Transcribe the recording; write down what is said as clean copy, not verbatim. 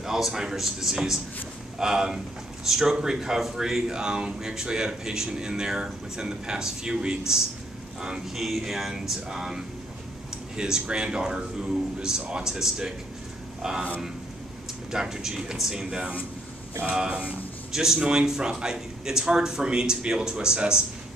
Alzheimer's disease. Stroke recovery, we actually had a patient in there within the past few weeks. He and his granddaughter, who was autistic, Dr. G had seen them. Just knowing it's hard for me to be able to assess.